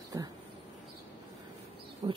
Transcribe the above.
Да.